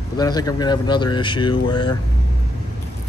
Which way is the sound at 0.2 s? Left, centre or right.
Centre.